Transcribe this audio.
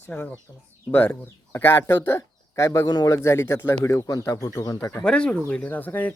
सगळं बघतो. बर, काय आठवतं? काय बघून ओळख झाली? त्यातला व्हिडिओ कोणता, फोटो कोणता, काय? बरेच व्हिडिओ बघितले, असं काही.